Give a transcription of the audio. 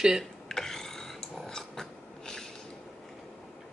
Shit.